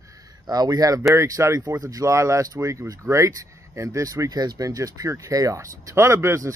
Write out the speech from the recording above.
We had a very exciting 4th of July last week. It was great. And this week has been just pure chaos. A ton of business.